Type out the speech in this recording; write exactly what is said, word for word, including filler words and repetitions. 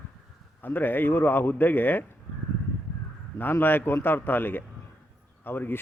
ಅಂದರೆ ಇವರು ಆ ಹುದ್ದೆಗೆ ನಾನು ಲಾಯಕು ಅಂತ ಅರ್ಥ ಅಲ್ಲಿಗೆ. ಅವ್ರಿಗೆ.